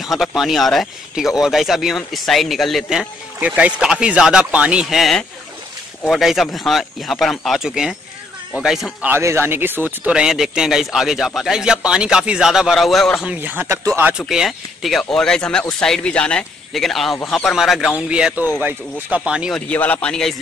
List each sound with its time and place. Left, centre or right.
0.0 s speech: centre
3.3 s a man's voice: centre
4.8 s speech: centre
9.2 s speech: right
10.0 s a man's voice: centre
13.4 s speech: right
13.7 s speech: right
14.0 s speech: centre
16.7 s speech: centre
17.9 s a man's voice: centre
19.7 s speech: centre